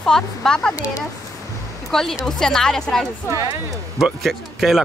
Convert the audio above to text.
Fotos babadeiras. Ficou o cenário atrás assim. Quer ir lá?